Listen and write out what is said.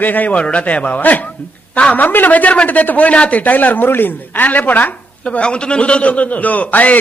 ಕೈ ಬಾಡುಡತೆ ಬಾವ. ಆ ಮಮ್ಮಿನ ಮೆಜರ್ಮೆಂಟ್ ತೆತ್ತು ಪೋಯಿನ ಆತಿ ಟೈಲರ್ ಮುರುಳಿ. ಆನ್ಲೆ ಪೋಡ. ಅಯ್ಯ.